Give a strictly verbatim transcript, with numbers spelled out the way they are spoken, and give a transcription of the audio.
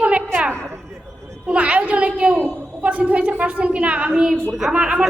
একটা কোনো আয়োজনে কেউ উপস্থিত হয়েছে পারছেন কিনা, আমি আমার আমার।